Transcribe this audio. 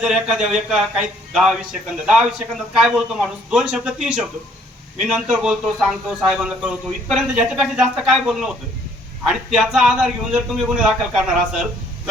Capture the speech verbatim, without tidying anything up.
जर एखाद्या एका काही दहा वीस सेकंद, दहा वीस सेकंदात काय बोलतो माणूस? दोन शब्द, तीन शब्द, मी नंतर बोलतो, सांगतो, साहेबांना कळवतो, इथपर्यंत. ज्याच्यापेक्षा जास्त काय बोलणं होतं? आणि त्याचा आधार घेऊन जर तुम्ही गुन्हे दाखल करणार असाल.